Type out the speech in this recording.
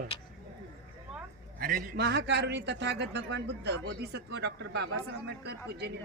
महाकारुणी तथागत भगवान बुद्ध बोधिसत्व डॉक्टर बाबासाहेब आंबेडकर पूजनीय.